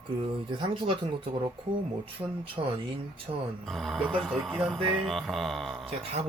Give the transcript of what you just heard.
그 이제 상주 같은 것도 그렇고 뭐 춘천, 인천 몇 가지 더 있긴 한데 아하. 제가 다.